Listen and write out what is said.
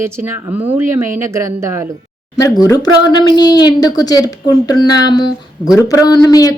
చేర్చిన అమూల్యమైన గ్రంథాలు. మరి గురు పౌర్ణమిని ఎందుకు జరుపుకుంటున్నాము? గురు పౌర్ణమి.